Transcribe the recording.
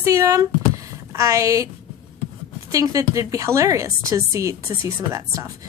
See them. I think that it'd be hilarious to see some of that stuff.